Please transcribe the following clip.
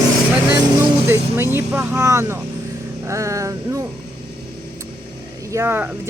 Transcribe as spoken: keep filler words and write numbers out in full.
Мене нудить, мені погано. Е, ну, я.